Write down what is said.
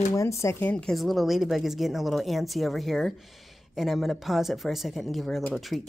1 second, because little Ladybug is getting a little antsy over here. And I'm going to pause it for a second and give her a little treat.